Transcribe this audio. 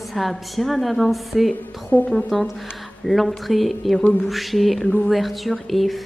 Ça a bien avancé, trop contente. L'entrée est rebouchée, l'ouverture est